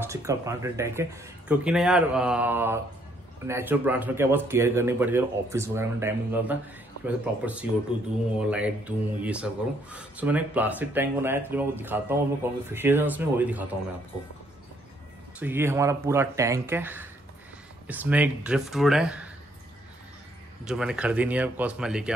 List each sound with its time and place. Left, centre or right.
0.0 s speech: centre
15.3 s speech: centre
20.6 s speech: centre